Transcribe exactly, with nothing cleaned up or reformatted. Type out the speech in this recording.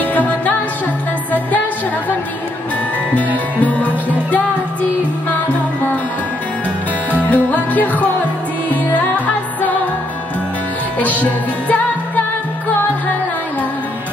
כוונה שט לשדה של אבנים, לו רק ידעתי מה לומר, לו רק יכולתי לעזור, אשב איתך כאן כל הלילה.